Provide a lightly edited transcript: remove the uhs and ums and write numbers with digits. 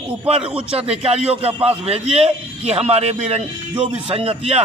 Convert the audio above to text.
ऊपर उच्च अधिकारियों के पास भेजिए कि हमारे भी रंग जो भी संगतियां।